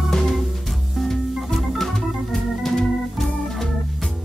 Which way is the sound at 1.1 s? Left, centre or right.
Centre.